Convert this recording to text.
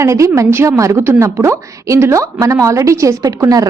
అనేది మంచిగా మరుగుతున్నప్పుడు ఇందులో మనం ఆల్రెడీ చేసి పెట్టుకున్న